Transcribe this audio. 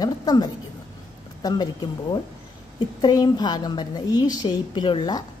വൃത്തം വരയ്ക്കുന്നു. വൃത്തം വരയ്ക്കുമ്പോൾ ഇത്രയും ഭാഗം വരുന്ന ഈ ഷേപ്പിലുള്ള